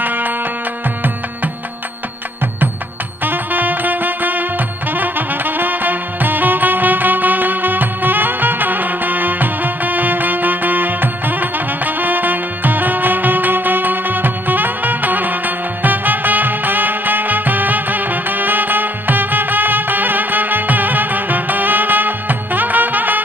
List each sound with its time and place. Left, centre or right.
0.0 s music: right
3.3 s music: right